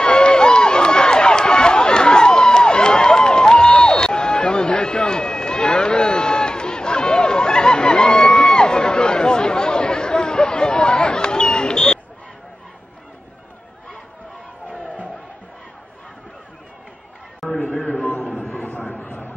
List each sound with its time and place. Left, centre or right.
0.0 s run: left
8.2 s music: centre
8.6 s chatter: left
17.6 s a sound: left